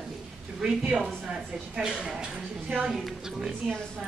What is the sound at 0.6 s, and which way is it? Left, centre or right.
A woman's voice, centre.